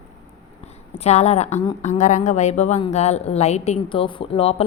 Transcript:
చాలా అంగరంగ వైభవంగా లైటింగ్తో లోపల.